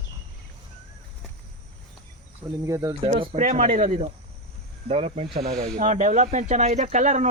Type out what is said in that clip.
So ನಿಮಗೆ ಇದು spray ಮಾಡಿರೋದು ಇದು. ಡೆವಲಪ್ಮೆಂಟ್ ಚೆನ್ನಾಗಿದೆ. ಡೆವಲಪ್ಮೆಂಟ್ ಚೆನ್ನಾಗಿದೆ. ಕಲರ್.